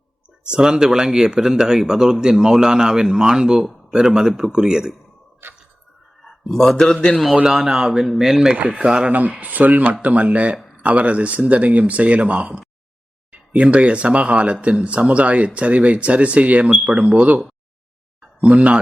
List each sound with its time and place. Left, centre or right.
0.5 s a man's voice: centre
5.4 s a sound: right
6.2 s a man's voice: centre
7.4 s a man's voice: centre
8.5 s speech: right
9.1 s speech: right